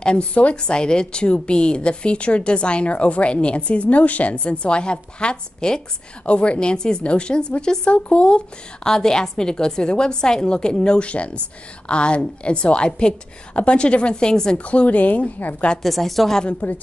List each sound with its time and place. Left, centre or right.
0.0 s a woman's voice: left
7.9 s a woman's voice: left
8.8 s a woman's voice: centre
14.6 s speech: left
15.8 s a woman's voice: centre
16.6 s a woman's voice: left